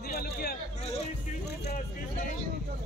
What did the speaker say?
Look here. Excuse me, sir. Excuse me.